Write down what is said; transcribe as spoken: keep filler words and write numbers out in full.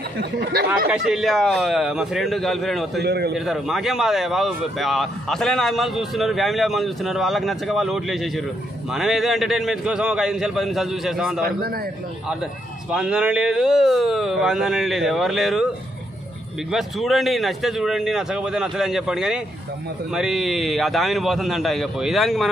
మా అక్క చెల్లి, మా friend girl friend వస్తుంది తిడతారు. మాకేం బాధ బాబు, అసలైన అభిమానులు చూస్తున్నారు, ఫ్యామిలీ అభిమానులు చూస్తున్నారు, వాళ్ళకి నచ్చక వాళ్ళు ఓట్లు వేసేసారు. మనం ఏదో ఎంటర్టైన్మెంట్ కోసం ఒక ఐదు నిమిషాలు పది నిమిషాలు చూసేస్తాం అంతవరకు. అర్థం స్పందన లేదు, వందన లేదు, ఎవరు లేరు. బిగ్ బాస్ చూడండి, నచ్చితే చూడండి, నచ్చకపోతే నచ్చలేదని చెప్పండి. కానీ మరి ఆ దామిని పోతుందంట, ఇక పోయేదానికి మనం.